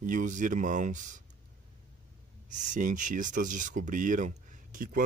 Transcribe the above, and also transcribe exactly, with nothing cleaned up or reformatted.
E os irmãos. Cientistas descobriram que quando